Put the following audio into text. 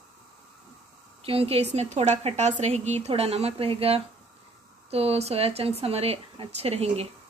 क्योंकि इसमें थोड़ा खटास रहेगी, थोड़ा नमक रहेगा, तो सोया चंक्स हमारे अच्छे रहेंगे।